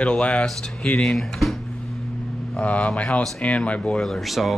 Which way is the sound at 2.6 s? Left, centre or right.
Left.